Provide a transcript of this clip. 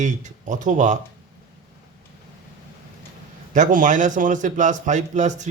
8। অথবা দেখো, মাইনাসে মাইনাসে প্লাস, 5 প্লাস 3।